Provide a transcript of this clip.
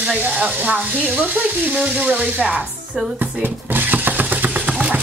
Like, oh, wow, he looks like he moved really fast. So let's see. Oh my